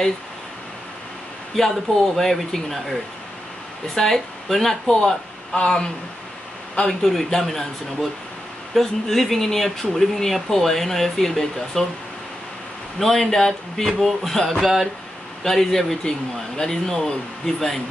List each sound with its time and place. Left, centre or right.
1.5 s speech: centre
5.0 s speech: left
6.9 s speech: centre
13.0 s speech: centre
14.6 s speech: centre
15.4 s speech: centre